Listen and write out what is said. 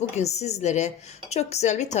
Bugün sizlere çok güzel bir